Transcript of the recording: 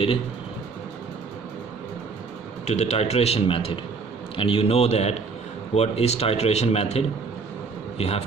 To the titration method, and you know that what is titration method. You have